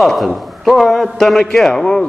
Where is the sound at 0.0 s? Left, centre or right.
Centre.